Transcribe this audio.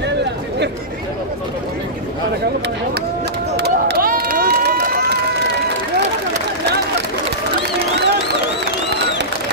Παρακαλώ, παρακαλώ.